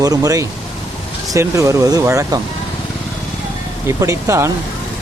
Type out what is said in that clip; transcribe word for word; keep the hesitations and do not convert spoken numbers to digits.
ஒரு முறை சென்று வருவது வழக்கம். இப்படித்தான்.